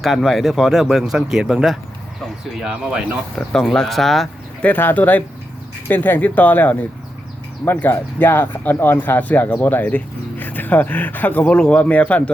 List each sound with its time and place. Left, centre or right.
0.0 s speech: centre
3.3 s speech: centre
4.6 s speech: left